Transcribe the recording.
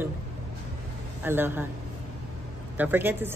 Aloha. Don't forget to